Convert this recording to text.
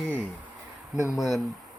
10,000